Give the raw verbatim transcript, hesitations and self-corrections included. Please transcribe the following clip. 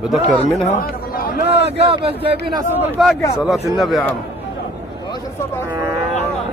بذكر منها. لا قابل جايبينها سوق البقر. صلاة النبي يا عم.